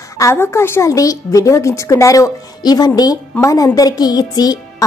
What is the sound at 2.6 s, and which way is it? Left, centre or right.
Speech, left.